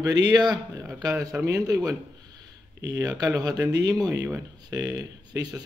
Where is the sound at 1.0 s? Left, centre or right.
Right.